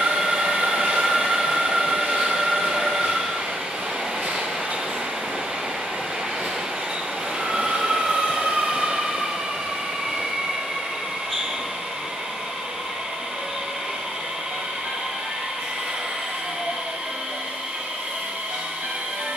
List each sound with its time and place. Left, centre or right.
0.0 s train: centre
7.4 s train: centre